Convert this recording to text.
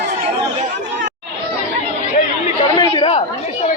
ಇಲ್ಲಿ ಕಡಿಮೆ ಇದ್ದೀರಾ?